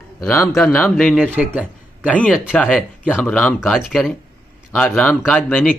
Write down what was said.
राम का नाम लेने से कहीं अच्छा है कि हम राम काज करें। और राम काज मैंने।